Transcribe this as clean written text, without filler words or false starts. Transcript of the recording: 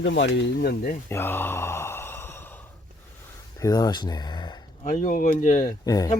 한두 마리 있는데. 이야, 대단하시네. 아, 이거 이제 예.